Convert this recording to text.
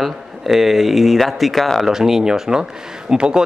y didáctica a los niños, ¿no? Un poco.